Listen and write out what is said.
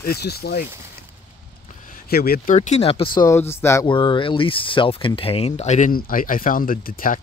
It's just like, okay, we had 13 episodes that were at least self-contained. I found the